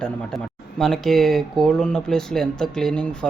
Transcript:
అనమాట. మనకి కోళ్ళు ఉన్న ప్లేస్లో ఎంత క్లీనింగ్.